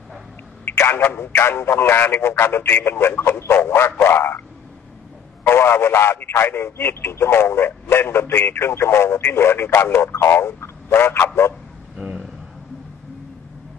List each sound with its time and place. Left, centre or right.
0.7 s speech: left
5.5 s speech: left
12.0 s a sound: centre